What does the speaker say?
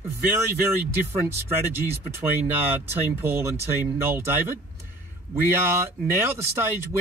Very, very different strategies between Team Paul and Team Noel David. We are now at the stage where